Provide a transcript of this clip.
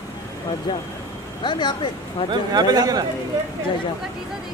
Ma'am यहाँ पे, ma'am यहाँ पे देखिए ना। जा।